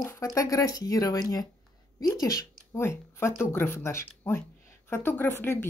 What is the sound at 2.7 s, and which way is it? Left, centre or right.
Speech, left.